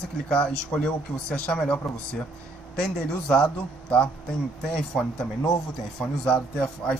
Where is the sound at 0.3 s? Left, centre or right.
Centre.